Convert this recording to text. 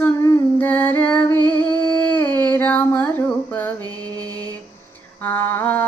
ಸುಂದರವೇ ರಾಮರೂಪವೇ. ಆ.